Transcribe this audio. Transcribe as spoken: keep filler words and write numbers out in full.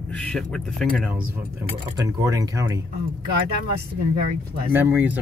Shit with the fingernails up in Gordon County. Oh, God, that must have been very pleasant. Memories of.